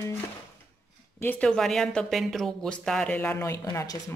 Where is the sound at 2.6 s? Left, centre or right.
Centre.